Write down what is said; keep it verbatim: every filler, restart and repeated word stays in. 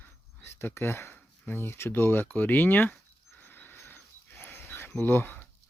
Ось таке на ній чудове коріння. Було.